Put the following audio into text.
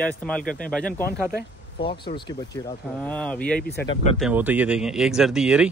क्या इस्तेमाल करते हैं भाईजान? कौन खाता है? फॉक्स और उसके बच्चे रात को। हाँ, VIP setup करते हैं वो तो। ये देखें, एक जर्दी ये रही।